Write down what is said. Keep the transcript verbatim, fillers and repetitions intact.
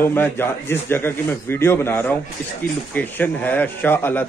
तो मैं जिस जगह की मैं वीडियो बना रहा हूँ इसकी लोकेशन है शाह अला।